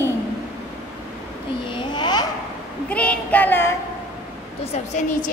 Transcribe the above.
तो ये है ग्रीन कलर। तो सबसे नीचे।